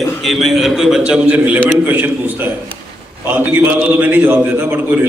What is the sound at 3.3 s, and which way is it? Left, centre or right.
A man's voice, right.